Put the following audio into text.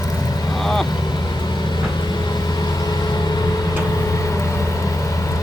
อ๋อ